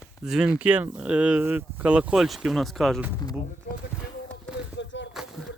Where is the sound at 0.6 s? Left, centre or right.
Right.